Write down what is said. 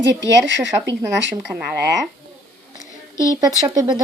Będzie pierwszy shopping na naszym kanale. I pet shopy będą.